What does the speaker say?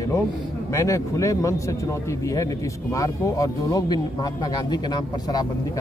लोग, मैंने खुले मन से चुनौती दी है नीतीश कुमार को, और जो लोग भी महात्मा गांधी के नाम पर शराबबंदी का।